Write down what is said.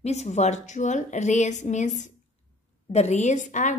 Means virtual rays means the rays are